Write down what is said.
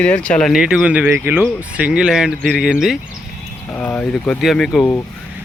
చాలా నీట్గా ఉంది vehicle, single hand తిరిగింది. ఇది కొద్దిగా మీకు.